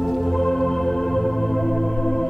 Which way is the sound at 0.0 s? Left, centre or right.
Centre.